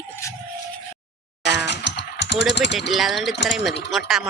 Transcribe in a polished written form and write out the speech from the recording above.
ഉടുപ്പിട്ടിട്ടില്ല, അതുകൊണ്ട് ഇത്രയും മതി. മുട്ട.